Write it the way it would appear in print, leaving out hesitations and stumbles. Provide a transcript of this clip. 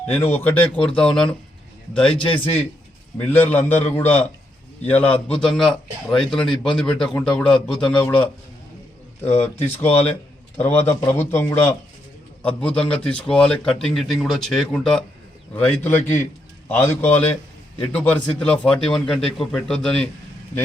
నేను ఒకటే కోరుతా ఉన్నాను, దయచేసి మిల్లర్లు అందరూ కూడా ఇలా అద్భుతంగా రైతులను ఇబ్బంది పెట్టకుండా కూడా అద్భుతంగా కూడా తీసుకోవాలి. తర్వాత ప్రభుత్వం కూడా అద్భుతంగా తీసుకోవాలి. కట్టింగ్ గిట్టింగ్ కూడా చేయకుండా రైతులకి ఆదుకోవాలి. ఎటు పరిస్థితుల్లో 41 కంటే ఎక్కువ పెట్టొద్దని.